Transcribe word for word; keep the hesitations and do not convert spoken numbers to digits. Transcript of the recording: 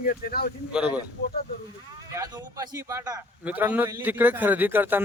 बरोबर. पोटात धरून. उपाशी पाटा. मित्रांनो, तिकडे खरेदी करताना.